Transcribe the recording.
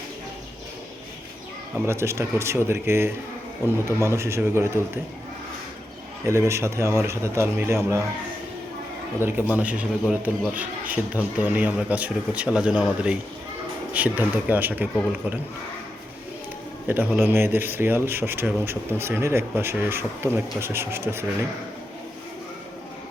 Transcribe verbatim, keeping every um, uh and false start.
আমরা চেষ্টা করছি ওদেরকে উন্নত মানুষ হিসেবে গড়ে তুলতে। এলেমের সাথে আমার সাথে তাল মিলে আমরা ওদেরকে মানুষ হিসেবে গড়ে তুলবার সিদ্ধান্ত নিয়ে আমরা কাজ শুরু করছি। আল্লাহ যেন আমাদের এই সিদ্ধান্তকে, আশাকে কবুল করেন। এটা হলো মেয়েদের সিরিয়াল, ষষ্ঠ এবং সপ্তম শ্রেণীর, এক পাশে সপ্তম, এক পাশে ষষ্ঠ শ্রেণী।